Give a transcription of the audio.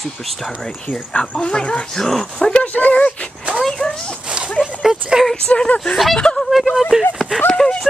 Superstar right here out in front of us. Oh my gosh, Eric! Oh my gosh! It's Eric Serna! Oh my god! Eric.